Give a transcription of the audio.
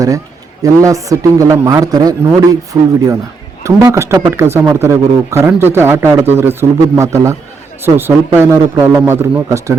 ಎಲ್ಲ ಸೆಟ್ಟಿಂಗ್ ಎಲ್ಲ ಮಾಡ್ತಾರೆ. ನೋಡಿ ಫುಲ್ ವಿಡಿಯೋನ. ತುಂಬ ಕಷ್ಟಪಟ್ಟು ಕೆಲಸ ಮಾಡ್ತಾರೆ ಗುರು. ಕರೆಂಟ್ ಜೊತೆ ಆಟ ಆಡೋದು ಅಂದರೆ ಸುಲಭದ ಮಾತಲ್ಲ. ಸೊ ಸ್ವಲ್ಪ ಏನಾದ್ರು ಪ್ರಾಬ್ಲಮ್ ಆದ್ರೂ ಕಷ್ಟನೇ.